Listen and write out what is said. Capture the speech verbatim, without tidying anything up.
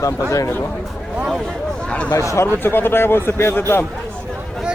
দামটা জেনে নেবো। ভাই, সর্বোচ্চ কত টাকা বলছে পেঁয়াজের দাম?